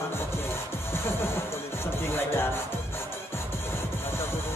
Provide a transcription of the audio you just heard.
Okay, something like that.